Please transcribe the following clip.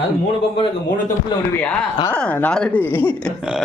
அது மூணு பொம்பளை மூணு தொப்புல விடுவியா? நான் ரெடி.